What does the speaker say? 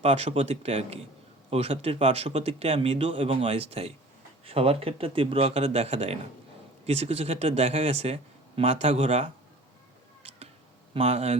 পার্শ্ব প্রতিক্রিয়া কী? ঔষধটির পার্শ্ব প্রতিক্রিয়া মৃদু এবং অস্থায়ী, সবার ক্ষেত্রে তীব্র আকারে দেখা দেয় না। কিছু কিছু ক্ষেত্রে দেখা গেছে মাথা ঘোরা,